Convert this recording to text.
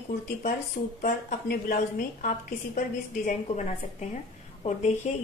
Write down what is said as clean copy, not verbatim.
कुर्ती पर, सूट पर, अपने ब्लाउज में आप किसी पर भी इस डिजाइन को बना सकते हैं। और देखिए।